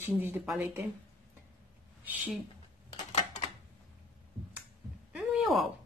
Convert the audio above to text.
50 de palete și nu e wow.